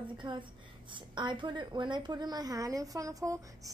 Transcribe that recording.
Because when I put my hand in front of her,